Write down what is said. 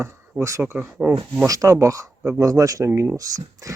Висока, ну, в масштабах однозначно мінус.